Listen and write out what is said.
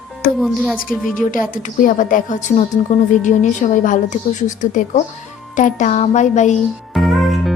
তো বন্ধুরা, আজকের ভিডিওটা এতটুকুই। আবার দেখা হচ্ছে নতুন কোনো ভিডিও নিয়ে। সবাই ভালো থেকো, সুস্থ থেকো। Tata, bye bye.